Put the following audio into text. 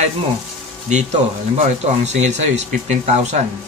Mo dito, halimbawa ito, ang singil sa'yo is 15,000.